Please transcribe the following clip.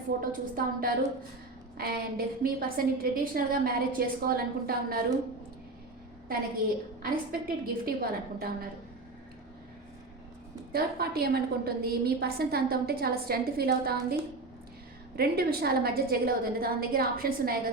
Photo చూస్తూ ఉంటారు. And మీ పర్సన్ని ట్రెడిషనల్గా మ్యారేజ్ చేసుకోవాలనుకుంటా ఉన్నారు. తనకి అన్ఎక్స్పెక్టెడ్ గిఫ్ట్ ఇవ్వాలనుకుంటా ఉన్నారు. థర్డ్ పార్టీ ఏమనుకుంటుంది? మీ పర్సన్ తనతో ఉంటే చాలా స్ట్రెంగ్త్ ఫీల్ అవుతా ఉంది. రెండు విషయాల మధ్య జగిలవుతుంది. తన దగ్గర ఆప్షన్స్ ఉన్నాయి కదా.